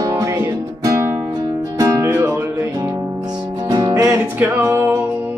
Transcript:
In New Orleans, and it's gone.